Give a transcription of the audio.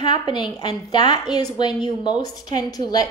Happening, and that is when you most tend to let